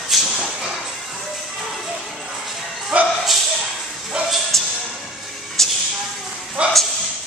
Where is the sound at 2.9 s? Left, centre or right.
Right.